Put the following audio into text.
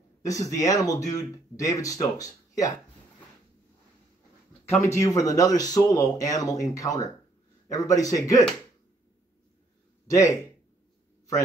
This is the animal dude, David Stokes. Yeah. Coming to you from another solo animal encounter. Everybody say good day.